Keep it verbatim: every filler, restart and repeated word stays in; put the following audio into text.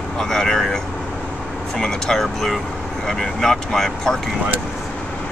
On that area from when the tire blew. I mean, it knocked my parking light.